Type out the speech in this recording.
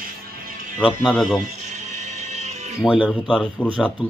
রত্না বেগম, মহিলার উপর তো আর পুরুষের হাত তুলতে।